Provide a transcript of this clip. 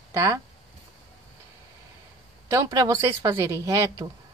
tá? Então, pra vocês fazerem reto,